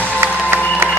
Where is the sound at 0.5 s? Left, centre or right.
Right.